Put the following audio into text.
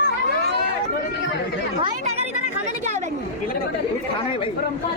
भाई, टाइगर इधर खाना लेके आए भाई। खाना है भाई।